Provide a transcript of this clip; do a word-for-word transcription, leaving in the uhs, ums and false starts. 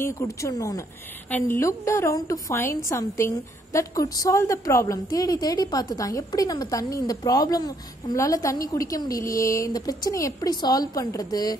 குடிச்சிடணும்னு. And looked around to find something that could solve the problem. தேடி தேடி பார்த்து தான், எப்படி நம்ம தண்ணி, இந்த ப்ராப்ளம், நம்மளால தண்ணி குடிக்க முடியலையே, இந்த பிரச்சனையை எப்படி சால்வ் பண்ணுறது.